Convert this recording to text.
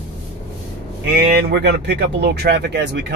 And we're going to pick up a little traffic as we come.